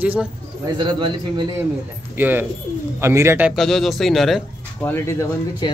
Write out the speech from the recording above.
इसमें भाई जरद वाली फीमेल है, ये मेल है। ये अमीरिया टाइप का जो है दोस्तों ये नर है। क्वालिटी देखो इनकी।